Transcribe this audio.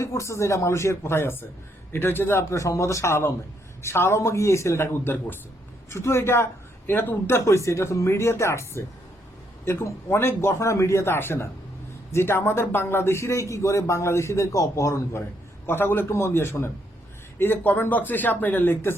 করছে যে এটা মালয়েশিয়ার কোথায় আছে। এটা হচ্ছে যে আপনার সম্ভবত শাহ আলমে গিয়ে এই ছেলেটাকে উদ্ধার করছে। শুধু এটা তো উদ্ধার হয়েছে, এটা তো মিডিয়াতে আসছে। এরকম অনেক ঘটনা মিডিয়াতে আসে না, যেটা আমাদের বাংলাদেশিরাই কি করে, বাংলাদেশিদেরকে অপহরণ করে। কথাগুলো একটু মন দিয়ে শোনেন। এই যে কমেন্ট বক্সে এসে আপনি এটা লিখতেছেন।